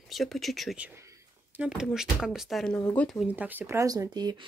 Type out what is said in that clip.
Все по чуть-чуть. Ну, потому что как бы Старый Новый год его не так все празднуют, и